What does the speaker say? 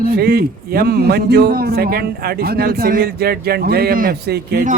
Shri M Manju, Second Additional Civil Judge and JMFC KG.